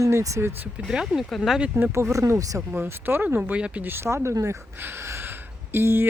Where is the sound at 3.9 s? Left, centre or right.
Right.